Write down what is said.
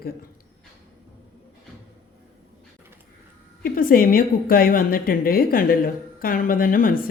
ഇപ്പോൾ സേമിയ കുക്കായി വന്നിട്ടുണ്ട്. കണ്ടല്ലോ, കാണുമ്പോൾ തന്നെ മനസ്സിലാവും.